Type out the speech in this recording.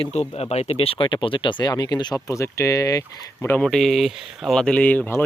কিন্তু বাড়িতে বেশ কয়েকটা প্রজেক্ট আছে, আমি কিন্তু সব প্রজেক্টে মোটামুটি আল্লাহ দিলে ভালো।